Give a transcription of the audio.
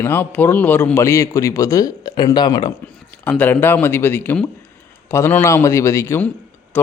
பொருள் வரும் வழியை குறிப்பது ரெண்டாம் இடம். அந்த ரெண்டாம் அதிபதிக்கும் 11ஆம் அதிபதிக்கும்.